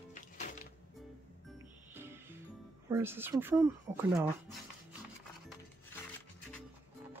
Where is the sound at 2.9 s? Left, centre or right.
Centre.